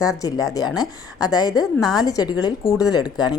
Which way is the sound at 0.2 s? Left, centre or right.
Centre.